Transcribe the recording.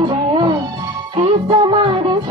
रे।